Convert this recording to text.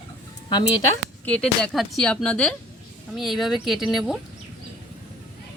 আমি এটা কেটে দেখাচ্ছি আপনাদের। আমি এইভাবে কেটে নেব।